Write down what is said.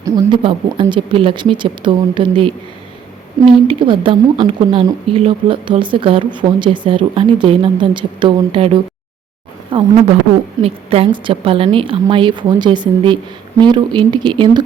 ఉంది బాబు అని చెప్పి లక్ష్మి చెప్తూ ఉంటుంది. మీ ఇంటికి వద్దాము అనుకున్నాను, ఈ లోపల తులసి గారు ఫోన్ చేశారు అని జయనందన్ చెప్తూ ఉంటాడు. అవును బాబు, నీకు thanks చెప్పాలని అమ్మాయి ఫోన్ చేసింది. మీరు ఇంటికి ఎందుకు